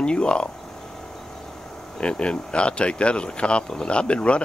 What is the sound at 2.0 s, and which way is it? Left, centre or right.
Speech, left.